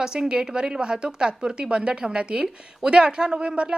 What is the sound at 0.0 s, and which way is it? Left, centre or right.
A woman's voice, right.